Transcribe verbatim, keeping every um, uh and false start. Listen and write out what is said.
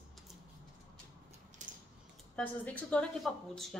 Θα σας δείξω τώρα και παπούτσια.